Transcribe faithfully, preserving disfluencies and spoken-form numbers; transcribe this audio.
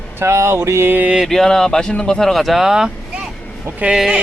자, 우리 리아나 맛있는 거 사러 가자. 네. 오케이.